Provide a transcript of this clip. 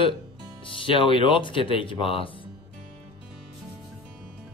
シアオイルをつけていきます。